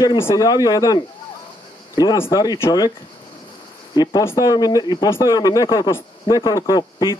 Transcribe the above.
Mi se javio jedan stariji čovjek i postavio mi nekoliko pitanja.